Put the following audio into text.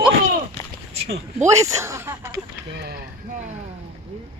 뭐 했어? 자, 하나, 둘.